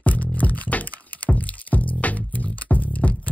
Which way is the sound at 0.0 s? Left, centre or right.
Left.